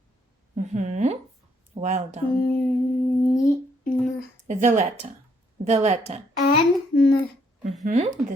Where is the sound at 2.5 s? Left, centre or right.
Centre.